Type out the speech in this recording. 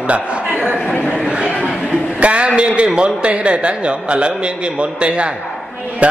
ដែរកាលមានគេមុនទេដែរតាញោមឥឡូវមានគេមុនទេហើយ។